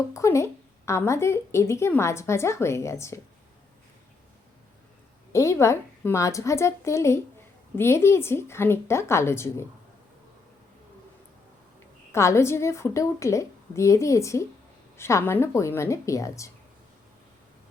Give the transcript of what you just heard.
ততক্ষণে আমাদের এদিকে মাছ ভাজা হয়ে গেছে। এইবার মাছ ভাজার তেলেই দিয়ে দিয়েছি খানিকটা কালো জিরে। কালো জিরে ফুটে উঠলে দিয়ে দিয়েছি সামান্য পরিমাণে পেঁয়াজ।